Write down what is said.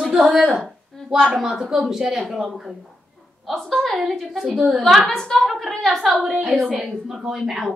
Sodohdeeda waa dhamaatay, koob mishaariyan ka looma kariyo. Oo sodohdeeda la joogta. Sodohdeeda. Goorma sodoh wuxuu ka ridaa saa wareegaysa? Ayadoo wareegaysa marka way macaan.